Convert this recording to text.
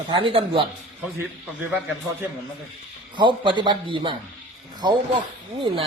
ถานีตำรวจ เขาสิปฏิบัติกันพอเทียมกันมาเลย เขาปฏิบัติดีมาก เขาบ่มีหนา